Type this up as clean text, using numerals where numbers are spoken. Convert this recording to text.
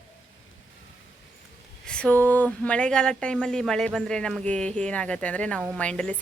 So ಮಳೆಗಾಲ ಟೈಮಲ್ಲಿ ಮಳೆ ಬಂದರೆ ನಮಗೆ ಏನಾಗುತ್ತೆ ಅಂದರೆ, ನಾವು ಮೈಂಡಲ್ಲಿ.